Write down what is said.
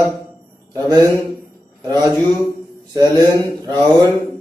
Ravindra, Raju, Shailendra, Rahul.